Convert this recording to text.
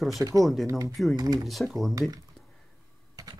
Microsecondi e non più in millisecondi.